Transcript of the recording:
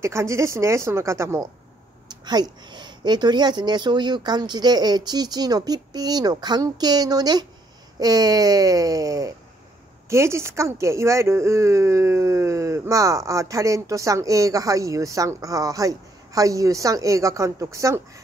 って感じですね、その方も。はい。とりあえずね、そういう感じで、チーチーのピッピーの関係のね、芸術関係、いわゆる、まあ、タレントさん、映画俳優さん、はい、俳優さん、映画監督さん、